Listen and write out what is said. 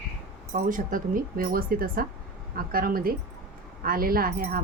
पाहू शकता तुम्ही, व्यवस्थित असा आकारामध्ये आलेला आहे हा.